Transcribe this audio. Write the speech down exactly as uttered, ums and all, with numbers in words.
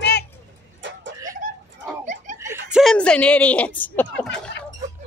Tim's an idiot.